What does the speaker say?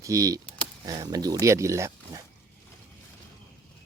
ที่ มันอยู่เรียดินแล้วนะ